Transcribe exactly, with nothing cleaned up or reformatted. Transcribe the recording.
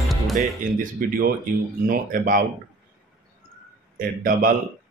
Today in this video you know about a double.